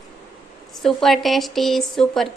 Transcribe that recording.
Super tasty, super.